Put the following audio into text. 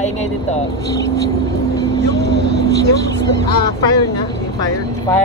Ingay dito. Yung fire nga, yung fire. Fire.